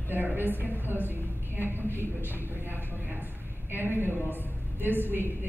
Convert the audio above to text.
that are at risk of closing can't compete with cheaper natural gas and renewables. This week, the